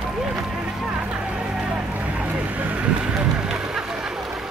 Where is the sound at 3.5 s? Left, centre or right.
Centre.